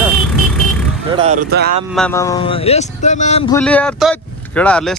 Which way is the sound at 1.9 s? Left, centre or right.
Centre.